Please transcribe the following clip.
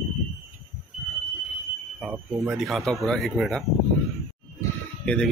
आपको मैं दिखाता हूँ पूरा, एक मिनट। हाँ, ये देखिए।